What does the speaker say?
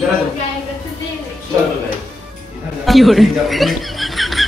चलो।